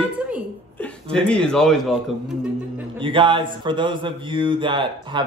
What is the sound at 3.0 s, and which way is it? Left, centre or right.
Speech, right.